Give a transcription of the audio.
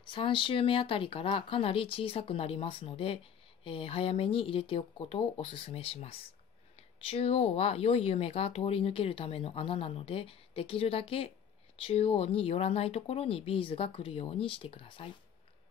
3周目あたりからかなり小さくなりますので、早めに入れておくことをお勧めします。中央は良い夢が通り抜けるための穴なので、できるだけ中央に寄らないところにビーズが来るようにしてください。